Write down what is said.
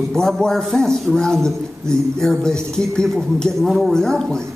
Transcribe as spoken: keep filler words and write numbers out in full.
Barbed wire fence around the, the air base to keep people from getting run over with airplanes.